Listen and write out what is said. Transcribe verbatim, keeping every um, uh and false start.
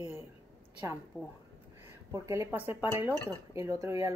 Champú. ¿Por qué le pasé para el otro? El otro ya lo